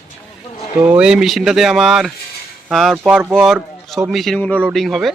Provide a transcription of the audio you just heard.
তো এই মেশিনটাতে আমার পর পর সব মেশিনগুলো লোডিং হবে।